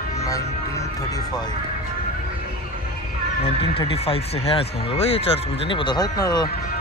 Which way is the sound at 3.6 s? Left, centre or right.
Centre.